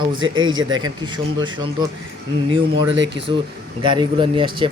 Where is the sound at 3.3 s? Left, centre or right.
Centre.